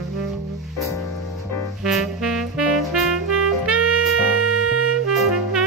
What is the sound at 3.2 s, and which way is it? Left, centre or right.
Music, right.